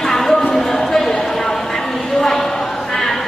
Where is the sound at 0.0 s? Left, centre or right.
Centre.